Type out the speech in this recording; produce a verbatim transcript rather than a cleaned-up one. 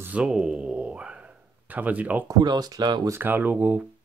So, Cover sieht auch cool aus, klar, U S K-Logo.